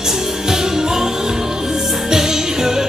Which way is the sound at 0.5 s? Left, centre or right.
Centre.